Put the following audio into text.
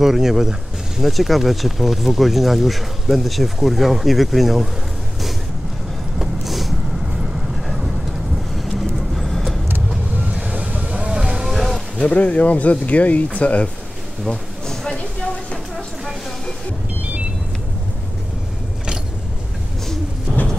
Chory nie będę. No ciekawe, czy po 2 godzinach już będę się wkurwiał i wyklinał. Dobry, ja mam ZG i CF. 2. 28, proszę bardzo.